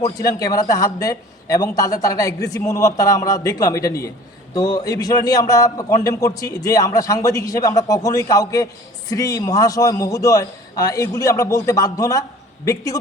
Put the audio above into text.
করছিলেন, ক্যামেরাতে হাত দেয় এবং তারা একটা অ্যাগ্রেসিভ মনোভাব তারা আমরা দেখলাম এটা নিয়ে। তো এই বিষয়টা নিয়ে আমরা কন্ডেম করছি যে আমরা সাংবাদিক হিসেবে আমরা কখনোই কাউকে শ্রী, মহাশয়, মহোদয় এগুলি আমরা বলতে বাধ্য না। ব্যক্তিগত।